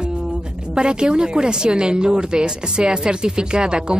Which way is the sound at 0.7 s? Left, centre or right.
Right.